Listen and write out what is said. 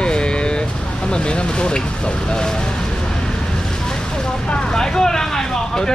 他们没那么多人手了。来个人来无？